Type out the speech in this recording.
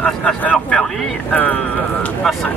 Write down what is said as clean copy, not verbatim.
À leur permis,